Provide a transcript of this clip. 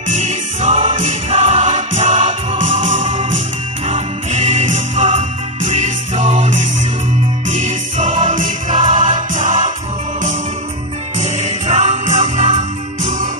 Isolni kattako. Nambegipa Kristo Jisu Isolni kattako. Dedrangna.